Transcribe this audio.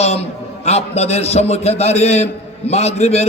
আপনাদের সম্মুখে দাঁড়িয়ে মাগরিবের।